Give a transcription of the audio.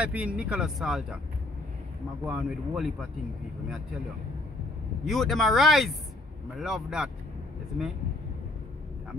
Type in Nicholas Salter. I'm going on with whole heap of things, people. Me I tell you. Youth them arise. I love that. You see me?